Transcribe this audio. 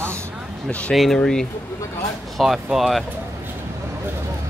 Machinery, hi-fi.